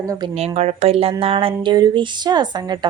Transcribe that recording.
പിന്നെയും കുഴപ്പമില്ലെന്നാണ് എന്റെ ഒരു വിശ്വാസം കേട്ടോ.